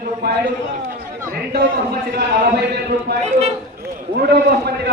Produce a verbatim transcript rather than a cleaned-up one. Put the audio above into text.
రూపాయలు, రెండో బహుమతిగా నలభై వేల రూపాయలు, మూడో బహుమతిగా.